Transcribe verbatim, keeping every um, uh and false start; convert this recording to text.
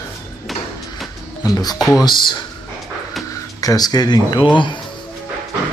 And of course, cascading door.